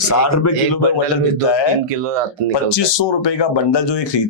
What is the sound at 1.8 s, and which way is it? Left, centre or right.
Speech, right.